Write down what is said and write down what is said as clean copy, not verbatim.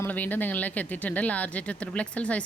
നമ്മൾ വീണ്ടും നിങ്ങളിലേക്ക് എത്തിയിട്ടുണ്ട്. Large to XXL size.